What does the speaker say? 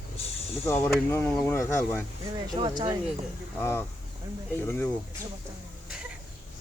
এটা তো আবার ইন্ন লাগবো না, খেয়াল ভাই। সবার চালাই। হ্যাঁ, কেরম যাবো।